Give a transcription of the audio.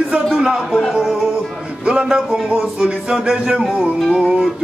Biso tuna Congo, tolanda Congo Solution DG Mongo.